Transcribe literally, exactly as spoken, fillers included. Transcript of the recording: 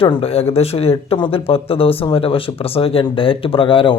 ഉണ്ട്. ഏകദേശം ഒരു എട്ട് മുതൽ പത്ത് ദിവസം വരെ പശു പ്രസവിക്കാൻ ഡേറ്റ് പ്രകാരം.